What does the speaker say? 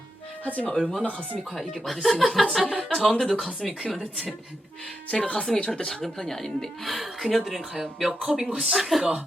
하지만 얼마나 가슴이 커야 이게 맞을 수 있는 건지. 저한테도 가슴이 크면 대체, 제가 가슴이 절대 작은 편이 아닌데 그녀들은 과연 몇 컵인 것일까?